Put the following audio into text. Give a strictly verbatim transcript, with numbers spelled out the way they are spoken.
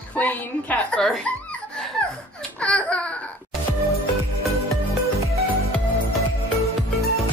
Clean cat fur.